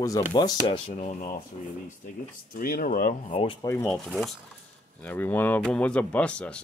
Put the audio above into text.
Was a bust session on all three of these tickets. Three in a row. I always play multiples. And every one of them was a bust session.